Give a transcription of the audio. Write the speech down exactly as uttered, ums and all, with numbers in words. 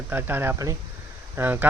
અટાણે આપણે.